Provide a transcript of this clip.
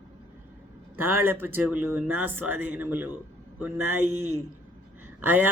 తాళపు చెవులు నా స్వాధీనములో ఉన్నాయి. I.